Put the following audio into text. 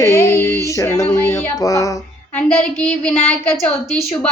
శరణమయ్యప్ప. అందరికీ వినాయక చవితి శుభ.